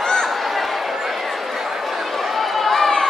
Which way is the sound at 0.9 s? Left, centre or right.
Centre.